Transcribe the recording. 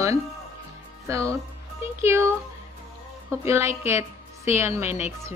So thank you. Hope you like it. See you on my next